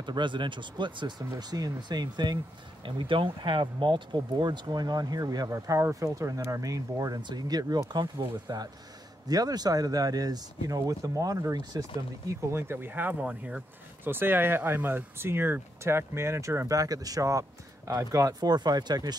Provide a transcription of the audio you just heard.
The residential split system, they're seeing the same thing, and we don't have multiple boards going on here. We have our power filter and then our main board, and so you can get real comfortable with that. The other side of that is, you know, with the monitoring system, the EcoLink that we have on here. So say I'm a senior tech manager, I'm back at the shop, I've got 4 or 5 technicians.